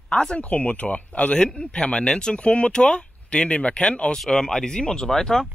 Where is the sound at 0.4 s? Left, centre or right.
Left.